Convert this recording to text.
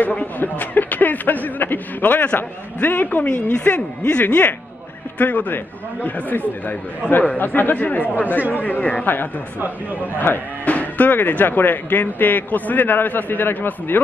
込み。計算しづらい。わかりました。税込み2022円ということで、安いですね、だいぶ。そうだね。赤字じゃないですか。 2022年。はい、合ってます。はい。というわけで、じゃあこれ限定個数で並べさせていただきますんで、よろ